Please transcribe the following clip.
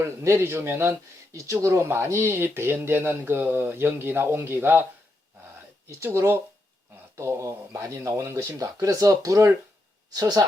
내려주면은 이쪽으로 많이 배연되는 그 연기나 온기가 이쪽으로 또 많이 나오는 것입니다. 그래서 불을 설사.